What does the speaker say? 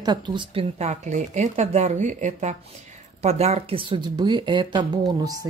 Это туз пентаклей, это дары, это подарки судьбы, это бонусы.